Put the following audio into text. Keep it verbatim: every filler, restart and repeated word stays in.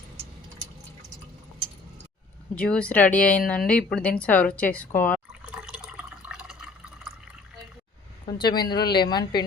Juice ready అయిందండి. ఇప్పుడు దీన్ని సర్వ్ చేసుకోవాలి. కొంచెం ఇందులో లెమన్ పిండి.